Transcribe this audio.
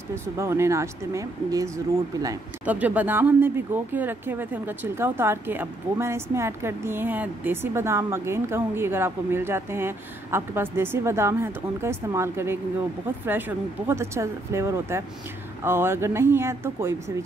फिर सुबह उन्हें नाश्ते में ये ज़रूर पिलाएं। तो अब जो बादाम हमने भिगो के रखे हुए थे उनका छिलका उतार के अब वो मैंने इसमें ऐड कर दिए हैं। देसी बादाम अगेन कहूँगी, अगर आपको मिल जाते हैं, आपके पास देसी बादाम हैं तो उनका इस्तेमाल करें, क्योंकि वो बहुत फ्रेश और बहुत अच्छा फ्लेवर होता है। और अगर नहीं है तो कोई भी से भी।